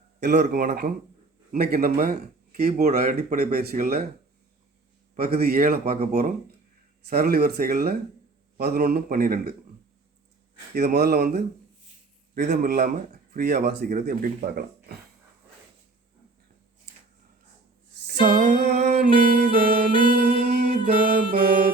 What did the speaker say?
எல்லோருக்கும் வணக்கம். இன்றைக்கி நம்ம கீபோர்டு அடிப்படை பயிற்சிகளில் பகுதி 7 பார்க்க போகிறோம். சரளி வரிசைகளில் 11, 12. இதை முதல்ல ரிதம் இல்லாமல் ஃப்ரீயாக வாசிக்கிறது எப்படின்னு பார்க்கலாம். சா நி த நி த ப.